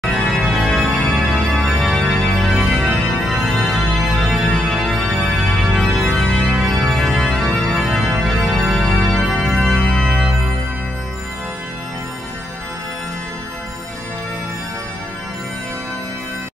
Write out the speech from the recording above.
(no speech)